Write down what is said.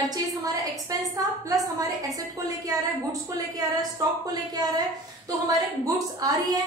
Purchase हमारा expense था, plus हमारे एसेट को लेके आ रहा है, गुड्स को लेके आ रहा है, स्टॉक को लेके आ रहा है, तो हमारे गुड्स आ रही है।